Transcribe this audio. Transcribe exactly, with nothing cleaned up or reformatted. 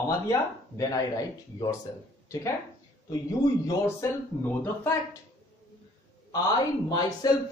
दिया, then I write yourself, ठीक है। तो you yourself know the fact, I myself.